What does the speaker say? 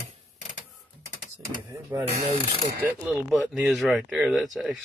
See if anybody knows what that little button is right there. That's actually